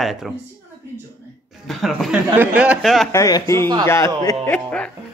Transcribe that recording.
Elettro. Persino la prigione. In